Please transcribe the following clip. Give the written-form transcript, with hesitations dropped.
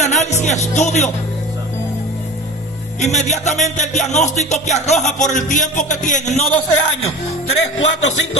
Análisis y estudio. Inmediatamente el diagnóstico que arroja por el tiempo que tiene, no 12 años, 3, 4, 5.